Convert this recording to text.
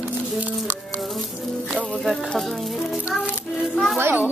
Oh, was that covering it? Why do